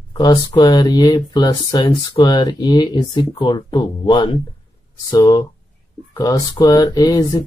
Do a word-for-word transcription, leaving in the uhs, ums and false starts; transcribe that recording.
Cos square A plus sine square A is equal to one. So cos square A is.